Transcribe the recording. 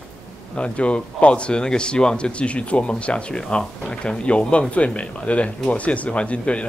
那你就抱持那个希望，就继续做梦下去啊。那可能有梦最美嘛，对不对？如果现实环境对你来。